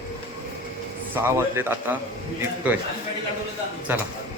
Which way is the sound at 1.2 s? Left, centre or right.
Centre.